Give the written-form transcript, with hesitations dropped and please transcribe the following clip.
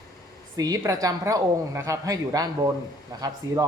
สีประจำพระองค์นะครับให้อยู่ด้านบนนะครับ สีรอง